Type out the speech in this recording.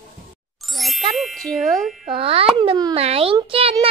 Welcome to On Bermain Channel.